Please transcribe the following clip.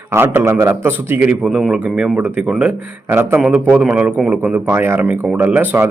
ஆற்றல், அந்த ரத்த சுத்திகரிப்பு வந்து உங்களுக்கு மேம்படுத்தி கொண்டு ரத்தம் வந்து போதுமான அளவுக்கு உங்களுக்கு வந்து பாய ஆரம்பிக்கும் உடலில். ஸோ.